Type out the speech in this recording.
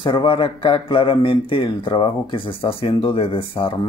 Observar acá claramente el trabajo que se está haciendo de desarmar.